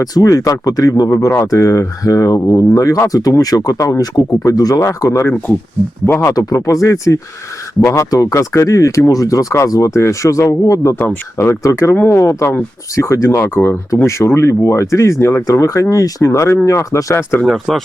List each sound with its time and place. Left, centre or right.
0.0 s speech: left
1.3 s speech: left
6.2 s speech: left
10.9 s speech: left
11.3 s speech: left
17.4 s speech: centre